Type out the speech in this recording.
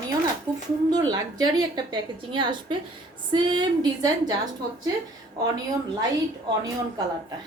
Onion আর খুব সুন্দর luxury একটা প্যাকেজিংয়ে আসবে। Same design, just হচ্ছে onion, light onion কালারটা।